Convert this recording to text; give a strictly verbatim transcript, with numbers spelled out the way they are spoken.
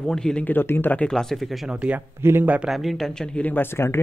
Wound healing के जो तीन तरह के क्लासिफिकेशन होती है, healing by primary intention, healing by secondary।